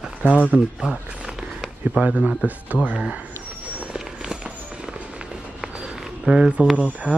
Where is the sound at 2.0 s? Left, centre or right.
Right.